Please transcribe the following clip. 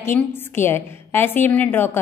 Square. ऐसे ही हमने draw कर।